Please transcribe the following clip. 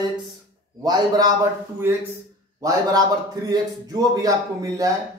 X, y बराबर 2x, y बराबर 3x, जो भी आपको मिल जाए।